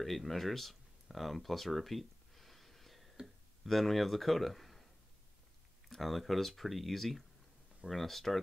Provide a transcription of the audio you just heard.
8 measures, plus a repeat. Then we have the coda. The coda is pretty easy. We're going to start